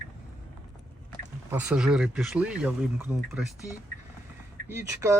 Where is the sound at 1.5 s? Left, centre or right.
Centre.